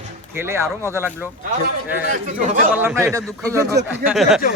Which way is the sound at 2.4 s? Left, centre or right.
Right.